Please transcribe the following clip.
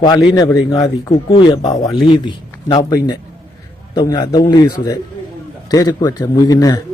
ကွာလေးနဲ့ပရိငါးသည်ကိုကိုရဲ့ပါဝါလေးသည်နောက်ပိတ်နဲ့334ဆိုတဲ့တဲတစ်ကွက်တည်းမွေးကနန်း။